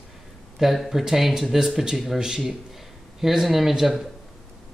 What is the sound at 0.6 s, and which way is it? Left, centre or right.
Speech, centre.